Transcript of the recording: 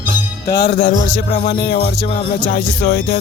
तर दरवर्षीप्रमाणे यावर्षी पण आपल्या चायची सोय इथे.